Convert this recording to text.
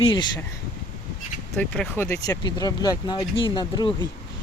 Більше. То й приходиться підробляти на одній, на другій.